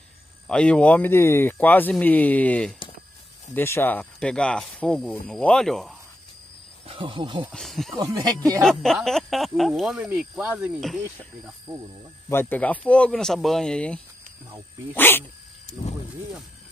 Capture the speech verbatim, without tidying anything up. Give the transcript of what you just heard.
Aí o homem de quase me deixa pegar fogo no óleo. Como é que é a bala? O homem me quase me deixa pegar fogo no óleo. Vai pegar fogo nessa banha aí, hein? Mas o peixe não, não cozinha.